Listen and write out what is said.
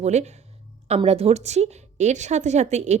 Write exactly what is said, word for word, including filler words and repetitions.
বলে আমরা ধরছি। এর সাথে সাথে।